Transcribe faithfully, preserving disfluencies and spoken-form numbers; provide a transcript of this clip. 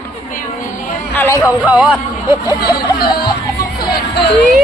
อะไรของเขาอ่ะ